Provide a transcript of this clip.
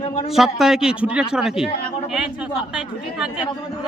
সপ্তাহে কি ছুটি রাখছো নাকি? হ্যাঁ, সপ্তাহে ছুটি থাকছে।